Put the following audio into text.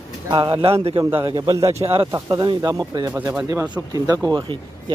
هغه لاندې کوم دغه کې. بل دا چې هره تخته ده دا مه پرېږده په ځای باندې، باندې څوک تیندک ووهي.